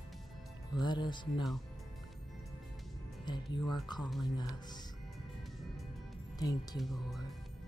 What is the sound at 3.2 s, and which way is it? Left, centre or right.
Music, centre.